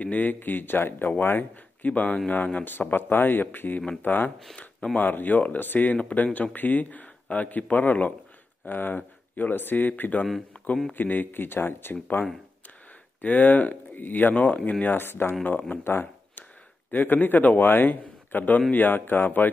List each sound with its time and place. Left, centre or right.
0.0 s speech: left
1.9 s speech: left
5.9 s speech: left
15.0 s speech: left